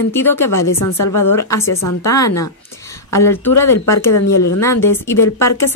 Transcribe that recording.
Sentido que va de San Salvador hacia Santa Ana, a la altura del Parque Daniel Hernández y del Parque.